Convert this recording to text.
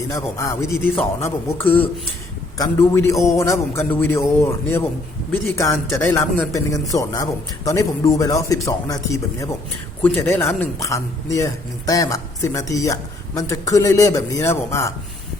นะผมวิธีที่2นะผมก็คือ การดูวิดีโอนะผมการดูวิดีโอเนี่ยผมวิธีการจะได้รับเงินเป็นเงินสดนะผมตอนนี้ผมดูไปแล้ว 12 นาทีแบบนี้ผมคุณจะได้รับ 1,000เนี่ย1แต้มอ่ะ10 นาทีอ่ะมันจะขึ้นเรื่อยๆแบบนี้นะผม